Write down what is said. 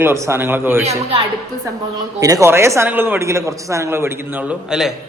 കുറച്ച് സാധനങ്ങളൊക്കെ മേടിച്ചു. നമുക്ക് അടുപ്പ് സംഭവങ്ങളൊക്കെ. പിന്നെ കുറേ സാധനങ്ങളൊന്നും മേടിക്കില്ല, കുറച്ച് സാധനങ്ങളെ മേടിക്കുന്നുള്ളൂ അല്ലേ?